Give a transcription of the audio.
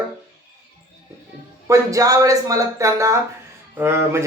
पण ज्या वेळेस मला त्यांना म्हणजे.